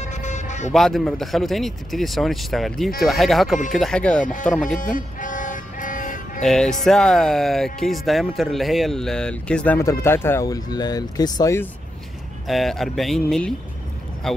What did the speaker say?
وبعد ما بتدخله تاني تبتدي الثواني تشتغل. دي بتبقى حاجة hackable كده، حاجة محترمه جدا. الساعة case diameter اللي هي ال case diameter بتاعتها أو ال case size 40 مللي. أو.